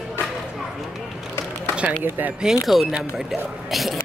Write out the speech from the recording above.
Trying to get that PIN code number though.